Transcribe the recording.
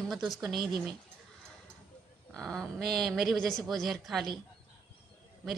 हिम्मत उसको नहीं दी। मैं मेरी वजह से वो जहर खा ली। मेरी।